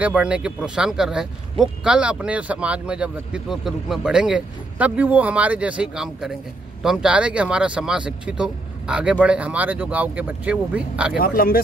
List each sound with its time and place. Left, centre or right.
0.0 s a man's voice: centre
11.1 s speech: left